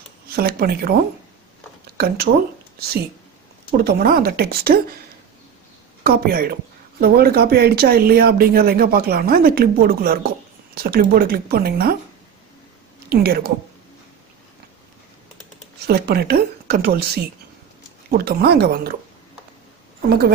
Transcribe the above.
Select பண்ணிக்கிறோம். Control C கொடுத்தோம்னா அந்த டெக்ஸ்ட்டு காப்பி ஆகிடும். அந்த வேர்டு காப்பி ஆகிடுச்சா இல்லையா அப்படிங்கிறத எங்கே பார்க்கலாம்னா இந்த கிளிப் போர்டுக்குள்ளே இருக்கும். So clip board click பண்ணிங்கன்னா இங்கே இருக்கும். செலக்ட் பண்ணிவிட்டு கண்ட்ரோல் சி கொடுத்தோம்னா அங்கே வந்துடும். நமக்கு.